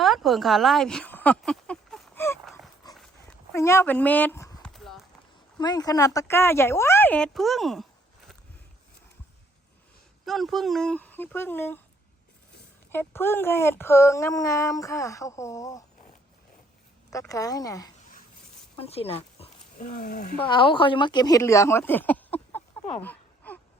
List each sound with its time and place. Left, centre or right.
0.0 s a sound: centre
2.9 s dog: centre
4.7 s clip-clop: centre
5.5 s speech: centre
10.2 s speech: centre
12.9 s speech: centre
17.1 s speech: centre
23.0 s a sound: centre